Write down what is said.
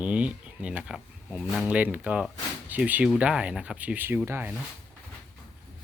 นี้นี่นะครับ มุมนั่งเล่นก็ชิลๆได้นะครับ ชิลๆได้เนาะ